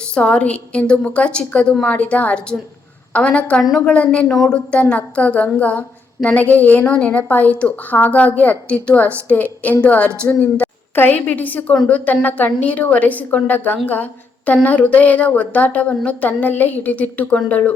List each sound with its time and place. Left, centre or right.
0.1 s a woman's voice: centre
4.3 s speech: centre
4.5 s a woman's voice: centre